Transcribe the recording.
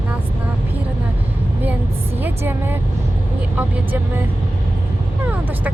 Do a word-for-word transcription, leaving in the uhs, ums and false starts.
Nas na Pirnę, więc jedziemy i objedziemy no, dość tak.